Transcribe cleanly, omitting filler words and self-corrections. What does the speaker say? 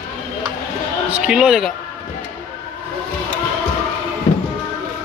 Sekilo aja, Kak.